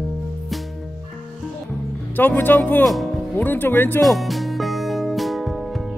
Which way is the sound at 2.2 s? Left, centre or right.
Left.